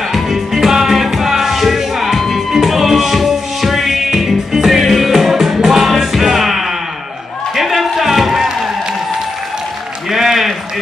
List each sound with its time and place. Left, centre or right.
0.1 s music: centre
7.5 s a sound: centre
10.1 s run: centre